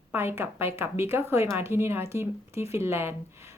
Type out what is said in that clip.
ไปกลับไปกลับบีก็เคยมาที่นี่นะคะที่ฟินแลนด์